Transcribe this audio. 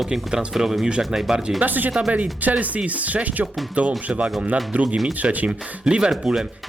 Okienku transferowym już jak najbardziej. Na szczycie tabeli Chelsea z 6-punktową przewagą nad drugim i trzecim Liverpoolem.